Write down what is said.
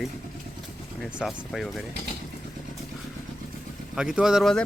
म्हणजे साफसफाई वगैरे. हा कितवा दरवाजा आहे?